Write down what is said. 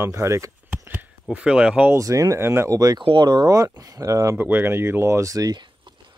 Paddock. We'll fill our holes in and that will be quite all right, but we're going to utilise the